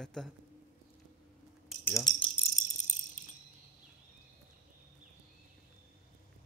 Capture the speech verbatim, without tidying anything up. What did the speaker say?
Esta. Ya.